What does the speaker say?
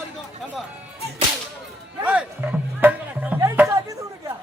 ஏய், எய்ட்ஸ் ஆகுது உனக்கு.